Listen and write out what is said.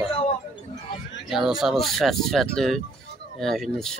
Yani do'stlar, bu sifatli, shunday.